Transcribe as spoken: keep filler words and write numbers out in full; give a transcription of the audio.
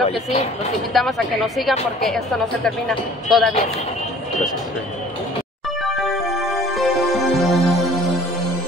Creo que sí, los invitamos a que nos sigan porque esto no se termina todavía. Gracias.